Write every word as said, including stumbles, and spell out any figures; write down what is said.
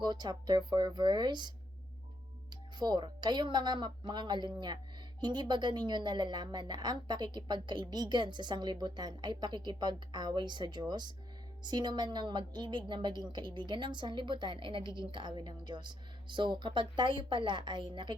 Chapter four verse four. Kayong mga mga ngalunya, hindi ba ninyo nalalaman na ang pakikipagkaibigan sa sanglibutan ay pakikipag-away sa Diyos? Sino man ngang mag-ibig na maging kaibigan ng sanlibutan ay nagiging kaaway ng Diyos. So, kapag tayo pala ay